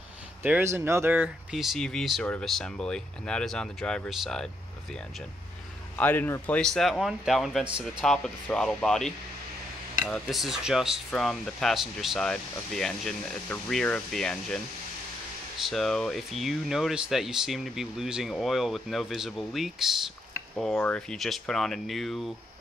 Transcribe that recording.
There is another PCV sort of assembly, and that is on the driver's side of the engine. I didn't replace that one. That one vents to the top of the throttle body. This is just from the passenger side of the engine, at the rear of the engine. So if you notice that you seem to be losing oil with no visible leaks, or if you just put on a new